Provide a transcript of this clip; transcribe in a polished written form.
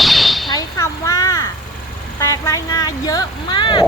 ใช้คำว่า แตกลายงาเยอะมาก